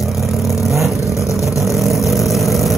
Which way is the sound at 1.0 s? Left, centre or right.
Left.